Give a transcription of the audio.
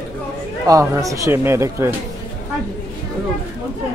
Ah, vreau să și medic, cred.